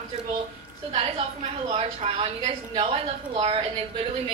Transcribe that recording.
Comfortable. So that is all for my Halara try on. You guys know I love Halara, and they literally make